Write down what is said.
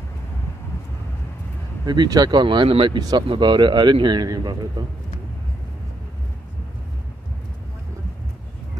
Maybe check online, there might be something about it. I didn't hear anything about it though.